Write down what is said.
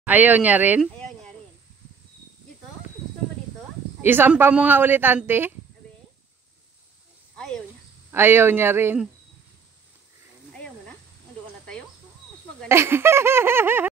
Ayaw niya rin? Ayaw niya rin. Dito? Gusto mo dito? Isampa mo nga ulit, ante. Abe? Ayaw niya. Ayaw niya rin. Ayaw mo na? Doon na tayo? Mas maganda.